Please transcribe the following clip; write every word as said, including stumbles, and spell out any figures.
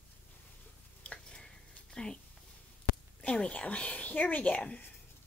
All right, there we go. Here we go.